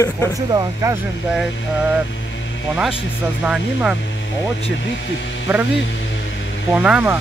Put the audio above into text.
Hoću da vam kažem da je po našim saznanjima ovo će biti prvi po nama.